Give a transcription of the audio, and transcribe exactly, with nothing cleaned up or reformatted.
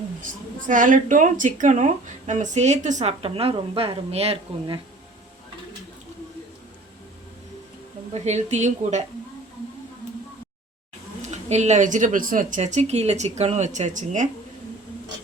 சாலட்டும் சிக்கனும் நம்ம சேர்த்து சாப்பிட்டோம்னா ரொம்ப அருமையாக இருக்குங்க. ரொம்ப ஹெல்த்தியும் கூட. எல்லா வெஜிடபிள்ஸும் வச்சாச்சு, கீழே சிக்கனும் வச்சாச்சுங்க.